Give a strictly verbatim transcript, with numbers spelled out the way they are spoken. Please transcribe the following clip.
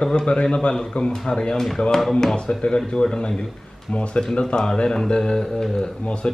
Repair ചെയ്യുന്ന പലർക്കും അറിയാം, മിക്കവാറും മോസ്ഫെറ്റ് ഒക്കെ അടിച്ചു പോയിട്ടുണ്ടെങ്കിൽ മോസ്ഫെറ്റിന്റെ താഴെ രണ്ട് മോസ്ഫെറ്റ്.